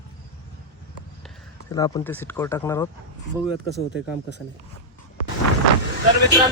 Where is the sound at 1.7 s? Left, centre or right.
Centre.